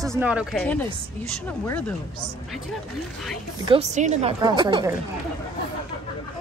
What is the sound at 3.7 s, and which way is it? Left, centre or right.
A woman's voice, right.